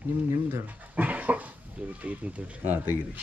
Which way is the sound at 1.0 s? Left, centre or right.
Right.